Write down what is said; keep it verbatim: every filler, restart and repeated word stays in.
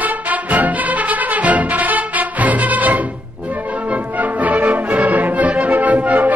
(no speech)